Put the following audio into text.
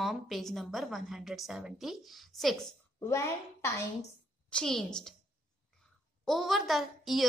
Page number 176. When times changed. Over the years.